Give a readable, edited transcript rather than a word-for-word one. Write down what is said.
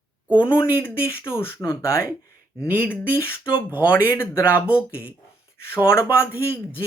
কোনো নির্দিষ্ট উষ্ণতায় নির্দিষ্ট ভরের দ্রাবকে সর্বাধিক যে